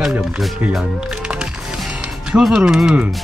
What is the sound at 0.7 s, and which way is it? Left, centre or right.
Music, centre.